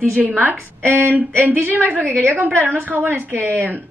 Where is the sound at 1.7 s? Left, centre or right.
Right.